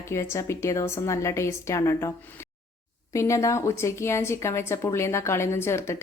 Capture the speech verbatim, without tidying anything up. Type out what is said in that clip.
വെച്ചാൽ പിറ്റേ ദിവസം നല്ല ടേസ്റ്റാണ് കേട്ടോ. പിന്നെ എന്താ, ഉച്ചയ്ക്ക് ഞാൻ ചിക്കൻ വെച്ച ഉള്ളിയും തക്കാളിയൊന്നും ചേർത്തിട്ട്.